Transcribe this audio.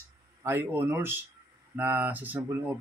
High honors na sa sampung.